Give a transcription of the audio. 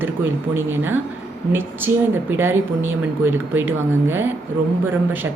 திருக்கோயில் போனீங்கன்னா நிச்சயம் இந்த பிடாரி பொன்னியம்மன் கோயிலுக்கு போயிட்டு வாங்கங்க. ரொம்ப ரொம்ப.